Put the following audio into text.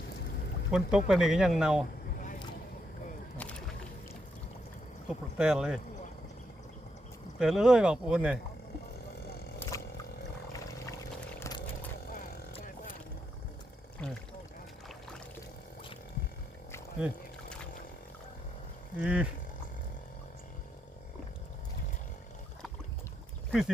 ฝนตกไปนี่ก็ยังเน่า ตกประแตนเลย แต่เลยបងប្អូននេះ នេះ គឺ